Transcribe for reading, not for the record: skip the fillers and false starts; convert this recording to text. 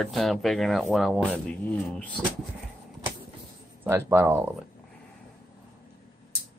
Time figuring out what I wanted to use. So I just bought all of it.